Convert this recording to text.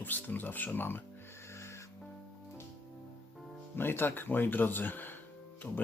Z tym zawsze mamy. No i tak, moi drodzy, to